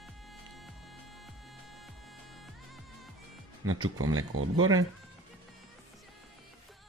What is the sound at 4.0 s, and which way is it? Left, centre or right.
Speech, right.